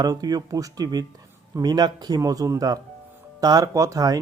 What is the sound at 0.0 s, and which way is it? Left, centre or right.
Speech, right.